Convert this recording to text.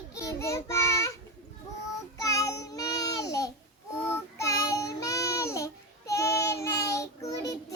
பூக்கள் மேலே, பூக்கள் மேலே தேனை குடித்து.